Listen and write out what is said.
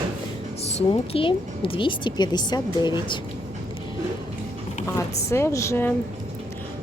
Сумки 259. А це вже.